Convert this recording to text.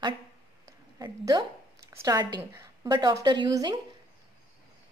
at the starting, but after using